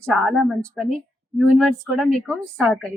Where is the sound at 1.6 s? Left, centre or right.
Centre.